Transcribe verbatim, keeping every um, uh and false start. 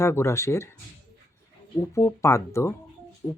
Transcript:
পিথাগোরাসের উপপাদ্য।